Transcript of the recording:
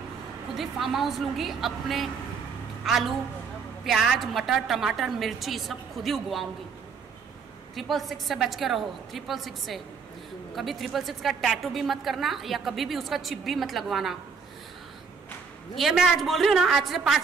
खुद ही farm house लूंगी, अपने आलू, प्याज, मटर, टमाटर, मिर्ची सब खुद ही उगवाऊंगी। 666 से बच के रहो, 666 से। कभी 666 का टैटू भी मत करना या कभी भी उसका चिप भी मत लगवाना। ये मैं आज बोल रही हूँ ना, आज से 5।